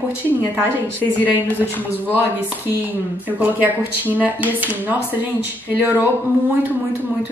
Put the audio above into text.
Cortininha, tá, gente? Vocês viram aí nos últimos vlogs que eu coloquei a cortina e assim, nossa, gente, melhorou muito, muito, muito.